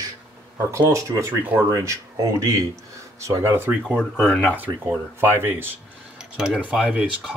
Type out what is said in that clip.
Or close to a 3/4 inch OD. So I got a 3/4, or not 3/4, 5/8. So I got a 5/8.